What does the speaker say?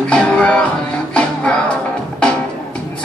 You can run, you can run.